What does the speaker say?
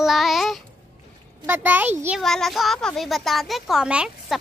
है बताए ये वाला तो आप अभी बता दें कमेंट।